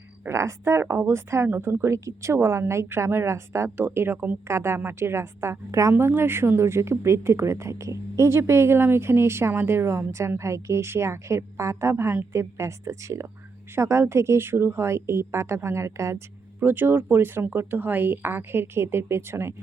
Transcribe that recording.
রাস্তার অবস্থা আর নতুন করে কিচ্ছু বলার নাই, গ্রামের রাস্তা তো এরকম কাদা মাটির রাস্তা গ্রাম বাংলার সৌন্দর্যকে বৃদ্ধি করে থাকে। এই যে পেয়ে গেলাম এখানে এসে আমাদের রমজান ভাইকে, এসে আখের পাতা ভাঙতে ব্যস্ত ছিল। সকাল থেকেই শুরু হয় এই পাতা ভাঙার কাজ। প্রচুর পরিশ্রম করতে হয় এই আখের ক্ষেতের পেছনে।